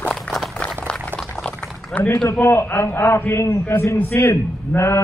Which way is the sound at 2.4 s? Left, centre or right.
Left.